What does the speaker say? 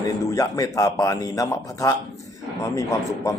เรนดูยะเมตตาปานีนะมะพะทะ ขอให้มีความสุขความ